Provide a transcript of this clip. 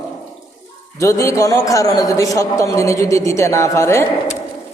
যদি কোনো কারণে যদি সপ্তম দিনে যদি দিতে না পারে।